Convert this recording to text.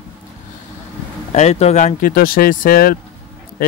এই তো কাঙ্ক্ষিত সেই সেলফ।